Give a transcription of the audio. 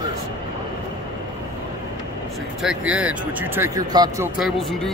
This. So you take the edge. Would you take your cocktail tables and do